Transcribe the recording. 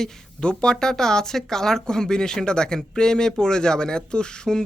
দোপাট্টাটা আছে, কালার কম্বিনেশনটা দেখেন, প্রেমে পড়ে যাবেন, এত সুন্দর।